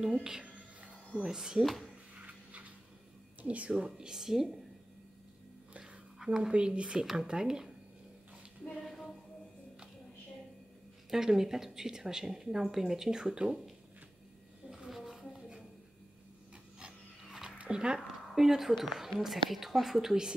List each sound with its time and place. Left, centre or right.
0.0 s a woman's voice: centre
1.6 s speech: centre
2.2 s a sound: right
3.4 s speech: right
4.1 s a woman's voice: centre
6.1 s speech: centre
6.5 s speech: right
7.0 s a woman's voice: centre
8.8 s a sound: centre
11.1 s a woman's voice: centre
14.7 s a sound: centre
17.3 s a sound: centre
17.6 s speech: centre